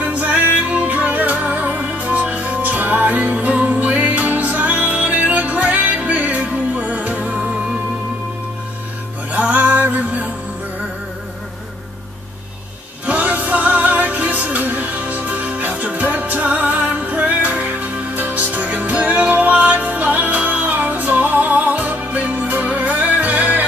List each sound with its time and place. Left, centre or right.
0.0 s music: right
9.3 s music: right
13.0 s music: right